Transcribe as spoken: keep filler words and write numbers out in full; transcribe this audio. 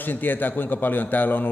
Tietää, kuinka paljon täällä on.